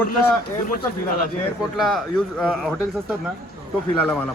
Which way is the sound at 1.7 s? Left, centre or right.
Centre.